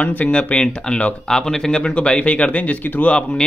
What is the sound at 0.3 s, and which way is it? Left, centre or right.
Speech, left.